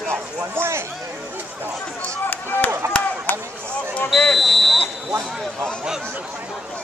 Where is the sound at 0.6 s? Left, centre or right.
Right.